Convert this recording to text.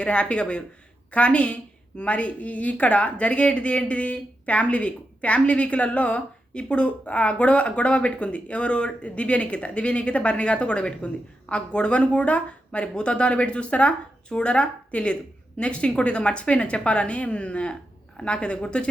హ్యాపీగా పోయారు. కానీ మరి ఇక్కడ జరిగేటిది ఏంటిది? Family week. Family వీక్లలో ఇప్పుడు గొడవ పెట్టుకుంది ఎవరు? దివ్యనిఖిత. దివ్యనిఖిత భరణి గారితో గొడవ పెట్టుకుంది. ఆ గొడవను కూడా మరి భూతద్దాలు పెట్టి చూస్తారా చూడరా తెలియదు. నెక్స్ట్ ఇంకోటి ఏదో మర్చిపోయినా చెప్పాలని, నాకు ఏదో గుర్తొచ్చింది.